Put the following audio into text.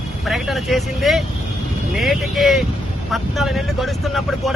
ప్రకటన చేసింది. నేటికి 14 నెలలు గడుస్తున్నప్పుడు కూడా.